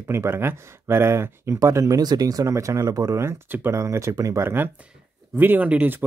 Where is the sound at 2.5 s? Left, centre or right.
Right.